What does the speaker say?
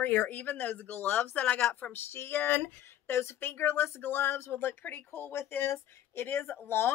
Or even those gloves that I got from Shein. Those fingerless gloves would look pretty cool with this. It is long.